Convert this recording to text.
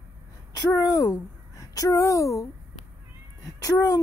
True, true, true.